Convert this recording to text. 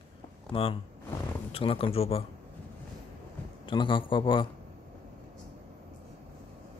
망, 장난감 줘봐. 장난감 갖고 와봐.